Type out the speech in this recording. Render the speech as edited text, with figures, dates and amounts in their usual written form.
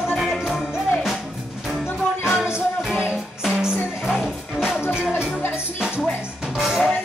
どこにあるそのゲイ6、7、8。目を閉じれば広がる Sweet West。